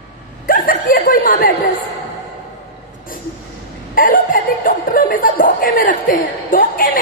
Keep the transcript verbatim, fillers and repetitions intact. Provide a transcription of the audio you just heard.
कर सकती है कोई माँ bed rest? Allopathic doctor हमेशा धोखे में रखते हैं, धोखे में।